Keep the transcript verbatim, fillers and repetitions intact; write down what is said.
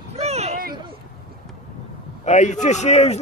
Hey, you just use.